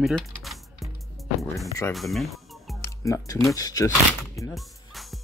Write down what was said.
We're gonna drive them in. Not too much, just enough.